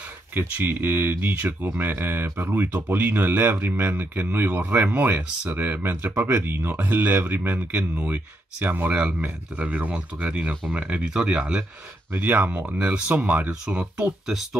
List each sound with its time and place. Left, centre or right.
0.3 s speech: right; by 11.6 s centre
12.2 s speech: right
13.5 s speech: centre